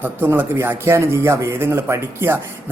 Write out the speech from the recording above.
തത്വങ്ങളൊക്കെ വ്യാഖ്യാനം ചെയ്യുക, വേദങ്ങൾ പഠിക്കുക.